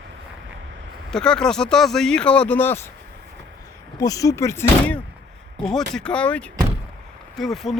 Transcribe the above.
Така красота заїхала до нас по супер ціні. Кого цікавить, телефонуйте.